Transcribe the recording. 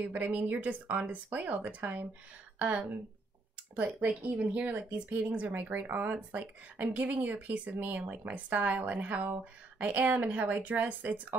But I mean, you're just on display all the time. But like even here, like these paintings are my great aunts. Like I'm giving you a piece of me and like my style and how I am and how I dress. It's